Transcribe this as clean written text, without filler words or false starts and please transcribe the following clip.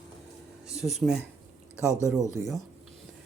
Süzme kabları oluyor.